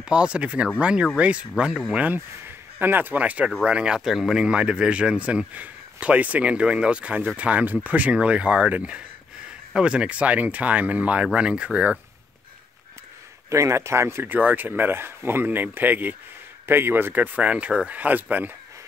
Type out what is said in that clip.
Paul said, if you're going to run your race, run to win. And that's when I started running out there and winning my divisions and placing and doing those kinds of times and pushing really hard. And that was an exciting time in my running career. During that time through George, I met a woman named Peggy. Peggy was a good friend. Her husband